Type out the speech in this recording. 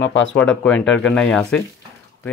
Password आपको enter करना है यहाँ से। तो।